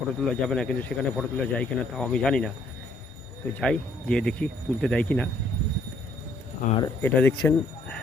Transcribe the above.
Photo তোলা যাবে না, কিন্তু সেখানে ফটো তোলা যায় কিনা তাও আমি জানি না। তো যাই, গিয়ে দেখি তুলতে দেয় কি না। আর এটা দেখছেন।